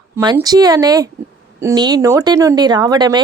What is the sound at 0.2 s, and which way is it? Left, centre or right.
Speech, centre.